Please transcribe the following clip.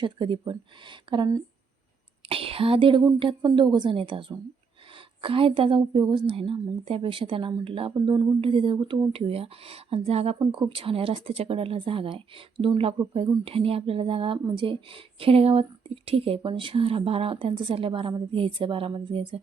कधी पण, कारण ह्या 1.5 गुंठ्यात पण दोघंजण आहेत अजून, काय त्याचा उपयोगच नाही ना. मग त्यापेक्षा त्यांना म्हटलं आपण 2 गुंठे तिथं गुंतवून ठेवूया. आणि जागा पण खूप छान आहे, रस्त्याच्या कडेला जागा आहे. 2 लाख रुपये गुंठ्याने आपल्याला जागा, म्हणजे खेडेगावात ठीक आहे, पण त्यांचं चाललं आहे बारामतीत घ्यायचं, बारामतीत घ्यायचं.